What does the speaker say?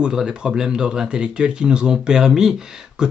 Des problèmes d'ordre intellectuel qui nous ont permis que